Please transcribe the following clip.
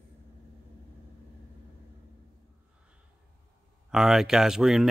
All right, guys, we're